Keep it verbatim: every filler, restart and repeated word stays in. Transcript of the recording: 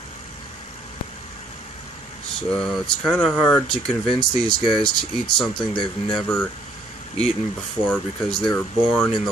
So it's kind of hard to convince these guys to eat something they've never eaten before because they were born in the